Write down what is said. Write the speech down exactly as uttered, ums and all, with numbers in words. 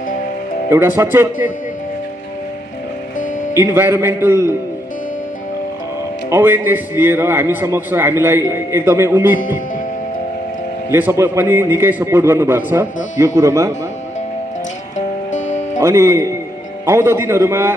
एउटा सचेत environmental awareness लिएर हामी समक्ष हामीलाई एकदमै उम्मिदले सपोर्ट पनि निकै सपोर्ट गर्नुभएको छ यो कुरोमा। अनि आउँदो दिनहरूमा।